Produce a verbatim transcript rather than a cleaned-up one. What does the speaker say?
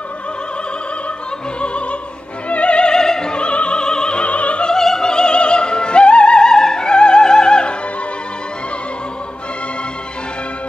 (no speech)